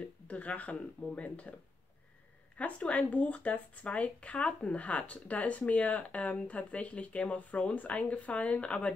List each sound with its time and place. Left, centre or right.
0.0 s speech: left
2.5 s speech: left